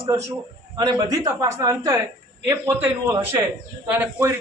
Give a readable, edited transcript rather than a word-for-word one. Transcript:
કરશું અને બધી તપાસના અંતે એ પોતે ઇન્વોલ્વ હશે તો એને કોઈ.